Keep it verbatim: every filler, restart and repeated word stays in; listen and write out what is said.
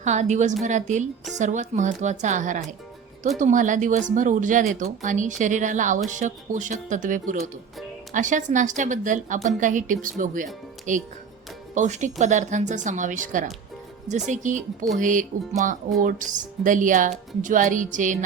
हा दिवसभरातील सर्वात महत्त्वाचा आहार आहे. तो तुम्हाला दिवसभर ऊर्जा देतो आणि शरीराला आवश्यक पोषक तत्वे पुरवतो. अशाच नाश्त्याबद्दल आपण काही टिप्स बघूया. एक, पौष्टिक पदार्थांचा समावेश करा, जसे की पोहे, उपमा, ओट्स, दलिया, ज्वारीचे.